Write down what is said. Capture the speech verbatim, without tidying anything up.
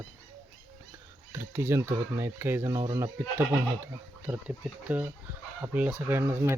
तर ते जंत होत नाहीत. काही जनावरांना पित्त पण होतं, तर ते पित्त आपल्याला सगळ्यांनाच माहीत.